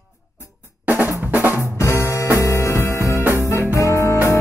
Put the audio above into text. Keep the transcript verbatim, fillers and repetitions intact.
(no speech)